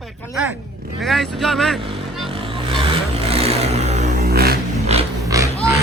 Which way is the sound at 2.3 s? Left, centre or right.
Centre.